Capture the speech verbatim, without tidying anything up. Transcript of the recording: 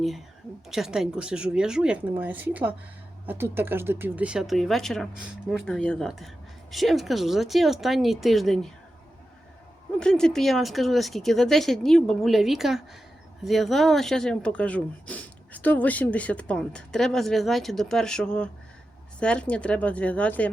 Частенько сижу, в'яжу, як немає світла, а тут так аж до півдесятої вечора можна в'язати. Що я вам скажу? За ці останній тиждень, ну, в принципі, я вам скажу за скільки. За десять днів бабуля Віка зв'язала, зараз я вам покажу, сто вісімдесят пант. Треба зв'язати до першого серпня, треба зв'язати.